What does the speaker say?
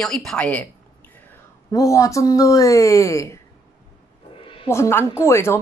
一排耶，哇，真的诶，哇，很难过诶，怎么？